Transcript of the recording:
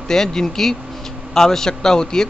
हैं जिनकी आवश्यकता होती है।